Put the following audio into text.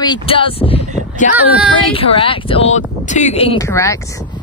He does get all three correct or two incorrect.